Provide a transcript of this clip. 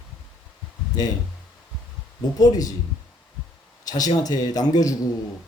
예, 못 버리지. 자식한테 남겨주고.